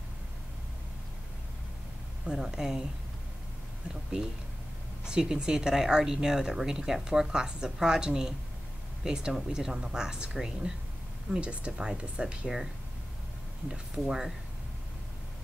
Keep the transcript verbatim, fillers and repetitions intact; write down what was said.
Little a, little b. So you can see that I already know that we're going to get four classes of progeny based on what we did on the last screen. Let me just divide this up here into four.